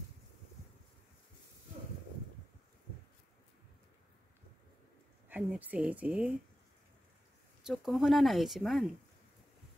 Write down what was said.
한입 세이지 조금 흔한 아이지만.